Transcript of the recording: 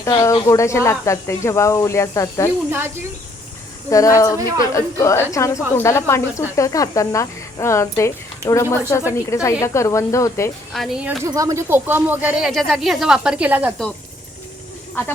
गोड असे लागतात ते जेव्हा ओले असतात तर. ही उन्हाळ्याची तर मी ते छान असं तोंडाला पाणी सुटतं खाताना, ते एवढं मस्त असं. आणि इकडे साईडला करवंद होते. आणि जेव्हा म्हणजे कोकम वगैरे याच्या जागी ह्याचा वापर केला जातो. आता.